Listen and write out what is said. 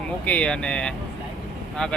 મૂકી અને આગળ.